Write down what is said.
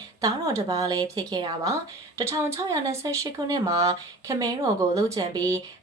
သားတော်တစ်ပါးလည်းဖြစ်ခဲ့တာပါ။1628ခုနှစ်မှာခမည်းတော်ကိုလုပ်ကြံပြီး